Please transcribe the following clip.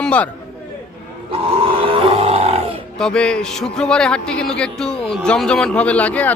সোমবার, তবে শুক্রবারে হাটটি কিন্তু একটু জমজমাটভাবে লাগে। আর